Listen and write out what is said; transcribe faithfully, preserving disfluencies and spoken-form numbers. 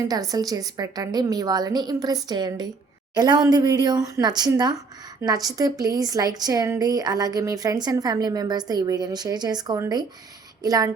అరిసెలు చేసి పెట్టండి, మీ వాళ్ళని ఇంప్రెస్ చేయండి. ఎలా ఉంది వీడియో? నచ్చిందా? నచ్చితే ప్లీజ్ లైక్ చేయండి. అలాగే మీ friends and family మెంబర్స్తో ఈ వీడియోని షేర్ చేసుకోండి. ఇలాంటి.